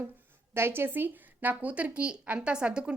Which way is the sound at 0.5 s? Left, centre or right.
Right.